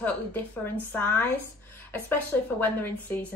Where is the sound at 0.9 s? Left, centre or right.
Centre.